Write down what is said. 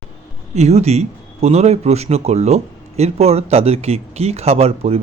ইহুদি পুনরায় প্রশ্ন করল, এরপর তাদেরকে কি খাবার?